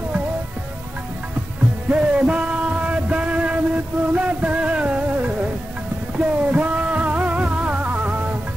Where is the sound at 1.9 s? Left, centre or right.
Centre.